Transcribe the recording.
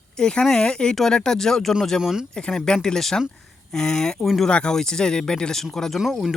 এখানে এই টয়লেটটার জন্য যেমন এখানে ভেন্টিলেশন উইন্ডো রাখা হয়েছে, যে ভেন্টিলেশন করার জন্য উইন্ডো।